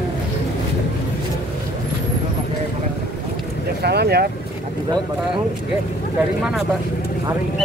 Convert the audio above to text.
Salam ya. Dari mana, Pak?